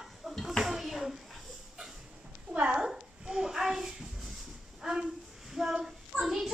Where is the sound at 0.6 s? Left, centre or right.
Centre.